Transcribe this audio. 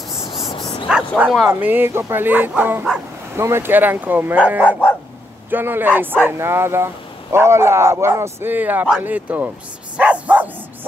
Somos amigos, Pelito. No me quieran comer. Yo no le hice nada. Hola, buenos días, Pelito.